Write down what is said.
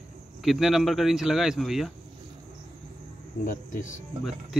कितने नंबर का रिंच लगा इसमें भैया? 32। 32।